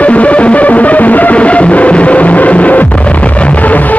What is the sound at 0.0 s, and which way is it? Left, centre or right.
Music, left.